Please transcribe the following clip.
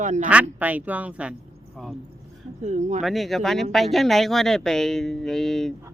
ถัดไปตัวจั่งซั้น ครับ คืองวด บัดนี้ก็ฝันไปจังไดก็ได้ไปไอ้